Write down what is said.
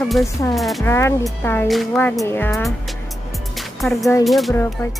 Besar-besaran di Taiwan ya. Harganya berapa?